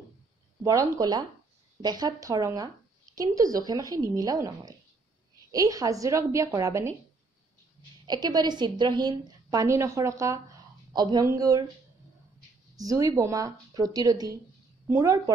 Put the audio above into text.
বৰণ ক'লা, দেখাত ঠৰঙা, কিন্তু জোখে মাখে নিমিলাও নহয়। এই সাজযোৰক বিয়া কৰাবানে? একেবাৰে ছিদ্ৰহীন, পানী নসৰকা, অভংগুৰ, জুই বোমা প্ৰতিৰোধী, মূৰৰ।